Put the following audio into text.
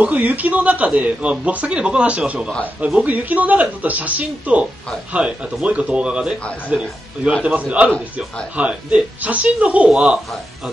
僕雪の中で、まあ、先に僕の話しましょうか。僕雪の中で撮った写真と、はい、あともう一個動画がね、すでに言われてますけど、あるんですよ。はい。で、写真の方は、